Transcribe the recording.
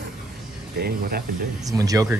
Dang, what happened there? This is when Joker